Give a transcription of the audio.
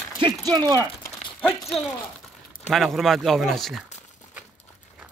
Ket jonivor. Hech jonivor. Mana hurmatli obunachilar.